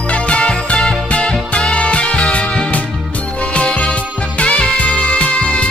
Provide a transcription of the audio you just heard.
(no speech)